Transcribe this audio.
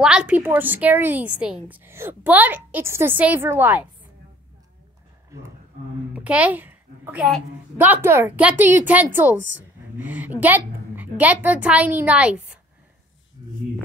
A lot of people are scared of these things, but it's to save your life. Okay? Okay. Doctor, get the utensils. Get the tiny knife.